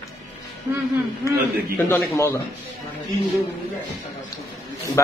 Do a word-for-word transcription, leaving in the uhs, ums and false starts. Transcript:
কিন্তু অনেক মজা।